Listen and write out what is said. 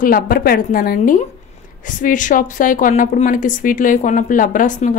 Rubber పెడుతున్నానండి. Sweet shops అవి కొన్నప్పుడు మనకి స్వీట్లు అవి కొన్నప్పుడు రబ్బర్ వస్తుంది.